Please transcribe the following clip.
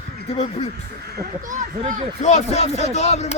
І тебе, блін. Все, все, все добре.